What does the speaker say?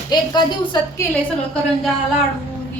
एका दिवसात केलंय सगळं, करंजा, लाडू.